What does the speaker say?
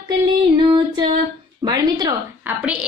ચકલીનો ચ. બાળમિત્રો, આપણે.